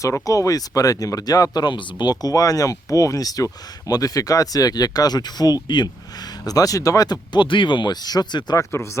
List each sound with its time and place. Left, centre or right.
0.0 s speech: left
8.5 s speech: left